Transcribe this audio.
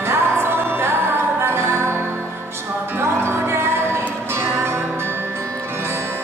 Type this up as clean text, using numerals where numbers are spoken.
Játszottál velem, s hagytad, hogy elhiggyem.